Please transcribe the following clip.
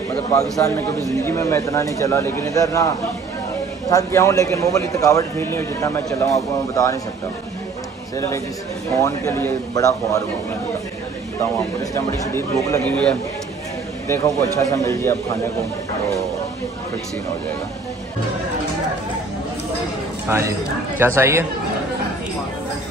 मतलब पाकिस्तान में कभी ज़िंदगी में मैं इतना नहीं चला, लेकिन इधर ना थक गया हूँ, लेकिन वो वाली थकावट फील नहीं हुई जितना मैं चला हूँ, आपको मैं बता नहीं सकता। सिर्फ एक इस फ़ोन के लिए बड़ा ख्वार हुआ मैं बताऊँ आपको। इस टाइम बड़ी शदीद भूख लगी हुई है, देखो को अच्छा सा मिल जाए अब खाने को तो फिर सीन हो जाएगा। हाँ जी, क्या सही है?